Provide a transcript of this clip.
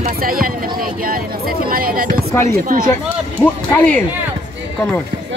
Khalil, future. Khalil, come on.